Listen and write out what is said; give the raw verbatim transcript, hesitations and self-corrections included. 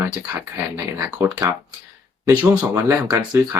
ลังจะขาดแคลนในอนาคตครับ ในช่วง สอง วันแรกของการซื้อขาย